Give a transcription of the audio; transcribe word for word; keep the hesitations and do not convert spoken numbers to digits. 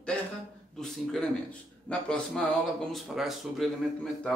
Terra dos cinco elementos. Na próxima aula vamos falar sobre o elemento metal.